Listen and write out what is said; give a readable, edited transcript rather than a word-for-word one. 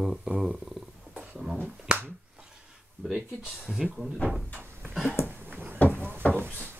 Samo malo. Brekić, sekundu. Ops.